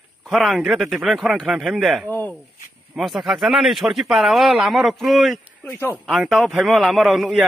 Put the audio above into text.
Khorang Greater Tipraland khorang khna phaim de. Mosta khakcha nani Sorki para o lama rok kroi. Ang tao phaimo lama rok nukya.